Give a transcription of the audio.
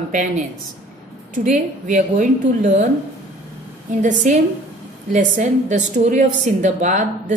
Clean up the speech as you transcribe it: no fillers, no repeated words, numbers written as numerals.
Companions. Today we are going to learn in the same lesson the story of Sindabad the